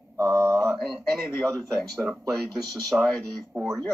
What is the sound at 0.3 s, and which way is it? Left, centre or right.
Mantra, right.